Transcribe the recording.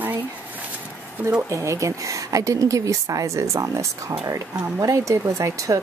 My little egg, and I didn't give you sizes on this card. What I did was I took